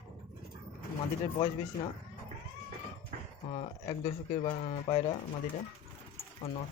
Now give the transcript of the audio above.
মাদিটার বয়স বেশি না, এক দশকের পায়রা মাদিটা। আর নর।